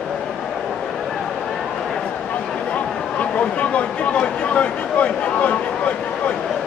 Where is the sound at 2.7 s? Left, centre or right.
Left.